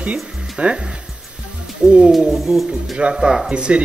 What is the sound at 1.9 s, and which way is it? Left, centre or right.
Speech, centre.